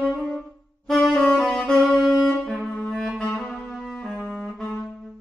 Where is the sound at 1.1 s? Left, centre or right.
Left.